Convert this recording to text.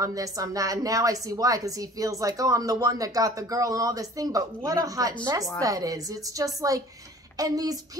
I'm this, I'm that. And now I see why, because he feels like, oh, I'm the one that got the girl and all this thing. But what a hot mess that is. It's just like, and these